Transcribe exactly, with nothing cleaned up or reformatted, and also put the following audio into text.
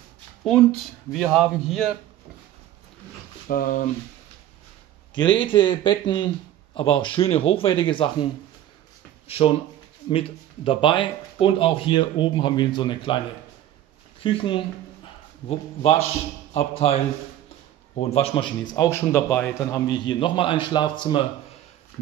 Und wir haben hier ähm, Geräte, Betten, aber auch schöne hochwertige Sachen schon mit dabei. Und auch hier oben haben wir so eine kleine Küchenwaschabteil und Waschmaschine ist auch schon dabei. Dann haben wir hier nochmal ein Schlafzimmer.